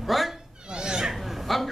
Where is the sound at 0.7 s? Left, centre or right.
Right.